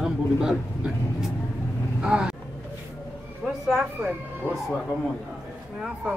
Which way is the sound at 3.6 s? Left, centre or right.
Centre.